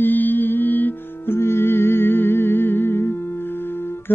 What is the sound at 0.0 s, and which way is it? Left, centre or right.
Music, left.